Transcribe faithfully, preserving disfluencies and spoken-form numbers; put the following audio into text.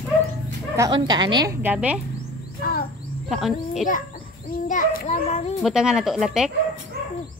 Kaon ka ane, gabi? Oh. Kaon it. Enggak, enggak lah, Mami. Butangan na to latek.